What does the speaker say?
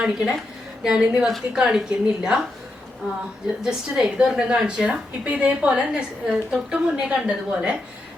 കാണിക്കണേ, ഞാൻ നിവർത്തി കാണിക്കുന്നില്ല. ജസ്റ്റ് ഇതൊരെണ്ണം കാണിച്ചു തരാം. ഇപ്പൊ ഇതേപോലെ തൊട്ട് മുന്നേ കണ്ടതുപോലെ.